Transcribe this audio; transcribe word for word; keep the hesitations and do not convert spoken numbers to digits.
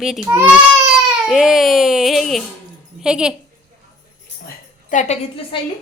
Very good. ए, हे घे, हे घे. ताटं घेतलं सायली.